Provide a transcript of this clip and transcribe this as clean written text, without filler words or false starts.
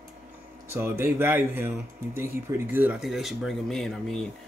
So if they value him, you think he's pretty good, I think they should bring him in. I mean,